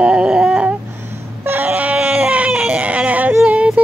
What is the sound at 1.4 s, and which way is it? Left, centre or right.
Baby cry, right.